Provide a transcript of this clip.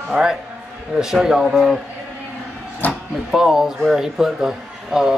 Alright, I'm gonna show y'all the McFalls where he put the